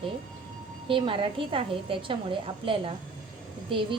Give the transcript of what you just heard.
हे मराठीत आहे, त्याच्यामुळे आपल्याला देवी.